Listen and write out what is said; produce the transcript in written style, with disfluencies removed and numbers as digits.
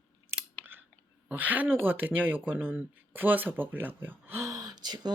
한우거든요. 요거는 구워서 먹으려고요. 지금.